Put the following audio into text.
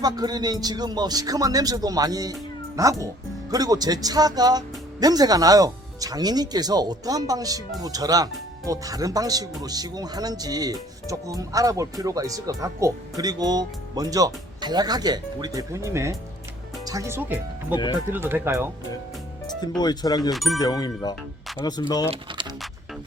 클리닝 지금 뭐 시커먼 냄새도 많이 나고, 그리고 제 차가 냄새가 나요. 장인님께서 어떠한 방식으로 저랑 또 다른 방식으로 시공하는지 조금 알아볼 필요가 있을 것 같고, 그리고 먼저 간략하게 우리 대표님의 자기소개 한번 예. 부탁드려도 될까요? 예. 스팀보이 차량전 김대홍입니다. 반갑습니다.